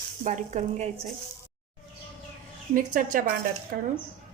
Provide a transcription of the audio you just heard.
बारीक करून घ्यायचं आहे. मिक्सरच्या भांड्यात काढून.